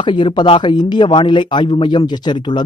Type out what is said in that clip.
இருப்பதாக இந்திய வானிலை ஆய்வு மையம் எச்சரித்துள்ளது.